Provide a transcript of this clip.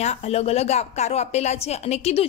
અલગ અલગ આકારો આપેલા છે અને કીધું.